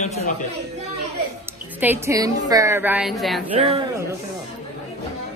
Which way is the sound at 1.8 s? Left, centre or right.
Centre.